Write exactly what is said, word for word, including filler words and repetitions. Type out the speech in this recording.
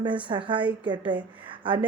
നമ്മെ സഹായിക്കട്ടെ.